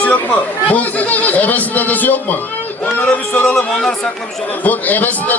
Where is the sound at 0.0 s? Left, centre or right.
Left.